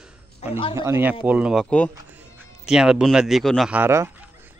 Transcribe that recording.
अनि यहाँ पोल्नु भएको, त्यहाँ बुन्ला दिएको नखाएर।